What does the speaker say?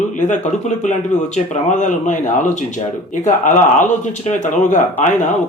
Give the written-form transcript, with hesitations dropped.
లేదా కడుపు నొప్పి లాంటివి వచ్చే ప్రమాదాలు ఉన్నాయని ఆలోచించాడు. ఇక అలా ఆలోచించడమే తడవుగా ఆయన.